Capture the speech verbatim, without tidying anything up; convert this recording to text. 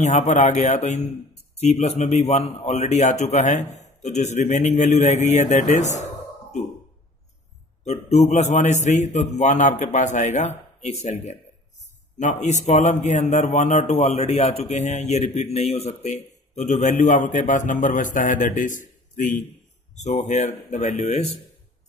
यहाँ पर आ गया तो in three plus में भी वन ऑलरेडी आ चुका है, तो जो रिमेनिंग वैल्यू रह गई है that is to. तो two plus one is three, तो वन आपके पास आएगा इस सेल के अंदर। ना इस कॉलम के अंदर वन और टू ऑलरेडी आ चुके हैं, ये रिपीट नहीं हो सकते, तो जो वैल्यू आपके पास नंबर बचता है that is three. So here the value is.